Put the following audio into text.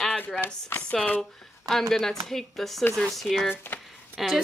Address. So I'm gonna take the scissors here and